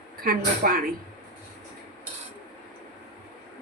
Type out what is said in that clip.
ખાંડનું પાણી.